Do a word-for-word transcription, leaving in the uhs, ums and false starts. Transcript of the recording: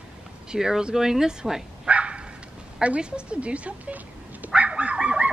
Two arrows going this way. Are we supposed to do something?